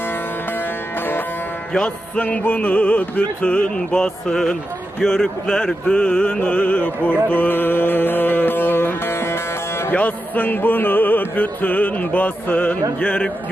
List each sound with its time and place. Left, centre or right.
1.7 s music: left
2.2 s music: left
3.8 s speech: centre
5.0 s music: centre; by 9.9 s left
9.9 s music: left